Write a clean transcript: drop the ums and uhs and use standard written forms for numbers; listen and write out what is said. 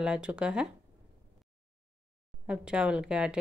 आ चुका है। अब चावल के आटे।